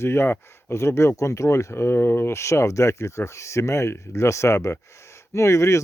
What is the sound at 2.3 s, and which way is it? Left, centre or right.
Speech, left.